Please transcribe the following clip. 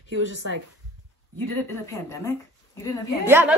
He was just like, you did it in a pandemic? You did it in a pandemic? Yeah, no,